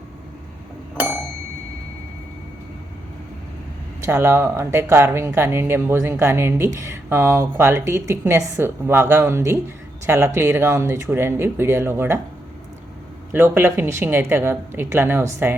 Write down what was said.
చాలా అంటే కార్వింగ్ కానివ్వండి, ఎంబోజింగ్ కానివ్వండి, క్వాలిటీ థిక్నెస్ బాగా ఉంది, చాలా క్లియర్గా ఉంది చూడండి వీడియోలో కూడా. లోపల ఫినిషింగ్ అయితే ఇట్లానే వస్తాయి.